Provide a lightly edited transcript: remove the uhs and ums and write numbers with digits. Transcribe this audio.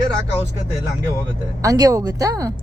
ಹಾಕೋ ಅವಶ್ಯಕತೆ ಇಲ್ಲ, ಹಂಗೆ ಹೋಗುತ್ತೆ. ಹಂಗೆ ಹೋಗುತ್ತಾ?